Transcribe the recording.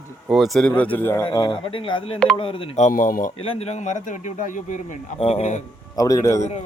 ஓ சரி ப்ரோ, சரி. ஆ. அப்படிங்களா? அதுல இருந்து எவ்வளோ வருதுன்னு. ஆமாம் ஆமாம். எல்லாம் சொல்லுவாங்க மரத்தை வெட்டி விட்டா ஐயோ போயிருமே. அப்படி கிடையாது. அப்படி கிடையாது.